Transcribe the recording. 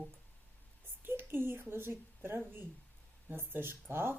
Скільки їх лежить в траві, на стежках.